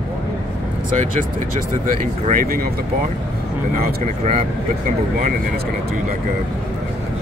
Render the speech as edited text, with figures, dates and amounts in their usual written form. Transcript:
So it just did the engraving of the part, and now it's going to grab bit number one, and then it's going to do like a.